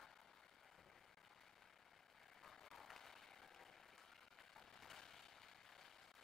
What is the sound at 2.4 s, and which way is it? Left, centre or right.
Applause, centre.